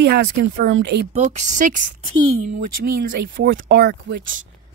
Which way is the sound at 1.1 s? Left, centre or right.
Right.